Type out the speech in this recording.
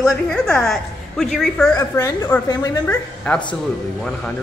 Love to hear that. Would you refer a friend or a family member? Absolutely, 100.